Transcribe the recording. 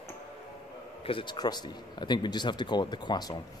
Because it's crusty. I think we just have to call it the croissant.